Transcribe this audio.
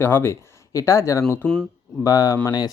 হবে। এটা যারা নতুন বা মানে।